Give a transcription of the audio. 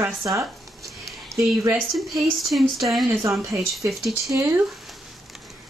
Dress up. The Rest in Peace tombstone is on page 52.